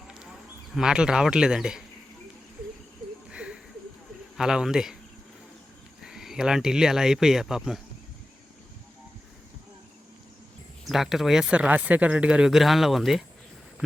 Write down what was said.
మాటలు రావట్లేదండి, అలా ఉంది. ఇలాంటి ఇల్లు ఎలా అయిపోయాయి పాపం. డాక్టర్ వైఎస్ఆర్ రాజశేఖర రెడ్డి గారి విగ్రహంలో ఉంది.